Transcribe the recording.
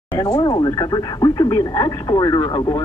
And oil in this country. We can be an exporter of oil.